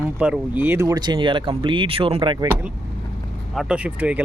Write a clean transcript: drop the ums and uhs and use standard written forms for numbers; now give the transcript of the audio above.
Bumper ఏది కూడా change చేయాలి. Complete showroom track vehicle, auto shift vehicle.